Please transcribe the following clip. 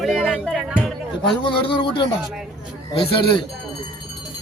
13 100 കൂട്ടിയുണ്ടോ? പൈസ.